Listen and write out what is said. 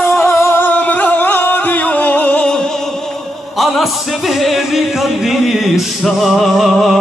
Radio, a na sebe nikad nisam.